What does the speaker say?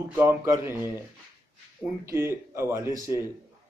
काम कर रहे हैं, उनके हवाले से।